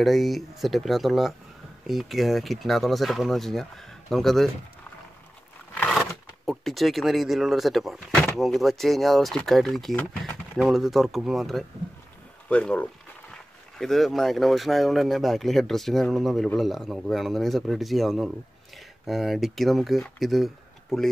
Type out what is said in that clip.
ഈ സെറ്റപ്പിനകത്തുള്ള ഈ കിറ്റിനകത്തുള്ള സെറ്റപ്പ് എന്ന് വെച്ച് കഴിഞ്ഞാൽ നമുക്കത് ഒട്ടിച്ച് വയ്ക്കുന്ന രീതിയിലുള്ളൊരു സെറ്റപ്പാണ്. അപ്പോൾ നമുക്കിത് വെച്ച് കഴിഞ്ഞാൽ അത് സ്റ്റിക്കായിട്ടിരിക്കുകയും നമ്മളിത് തുറക്കുമ്പോൾ മാത്രമേ വരുന്നുള്ളൂ. ഇത് മാഗ്ന വേർഷൻ ആയതുകൊണ്ട് തന്നെ ബാക്കിൽ ഹെഡ് റെസ്റ്റും കാര്യങ്ങളൊന്നും അവൈലബിൾ അല്ല. നമുക്ക് വേണമെന്നുണ്ടെങ്കിൽ സെപ്പറേറ്റ് ചെയ്യാവുന്നുള്ളൂ. ഡിക്കി നമുക്ക് ഇത് പുള്ളി.